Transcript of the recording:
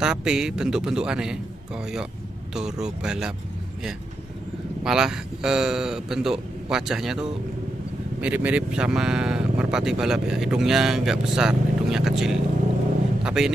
Tapi bentuk-bentukannya koyok doro balap ya. Malah bentuk wajahnya tuh mirip-mirip sama merpati balap ya. Hidungnya nggak besar, hidungnya kecil. Tapi ini